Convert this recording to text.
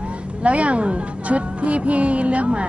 แล้วอย่างชุดที่พี่เลือกมา